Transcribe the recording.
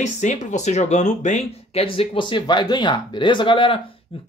Nem sempre você jogando bem quer dizer que você vai ganhar, beleza, galera?